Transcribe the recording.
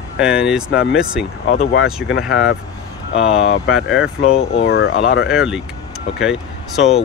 and it's not missing. Otherwise, you're gonna have bad airflow or a lot of air leak, okay? So.